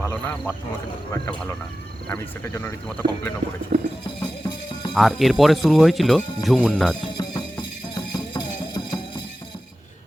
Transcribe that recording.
ভালো না, বাথরুমও কিন্তু খুব একটা ভালো না। আমি সেটার জন্য রীতিমতো কমপ্লেনও করেছি। আর এরপরে শুরু হয়েছিল ঝুমুর নাচ।